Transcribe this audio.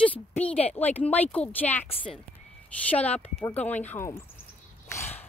Just beat it like Michael Jackson. Shut up, we're going home.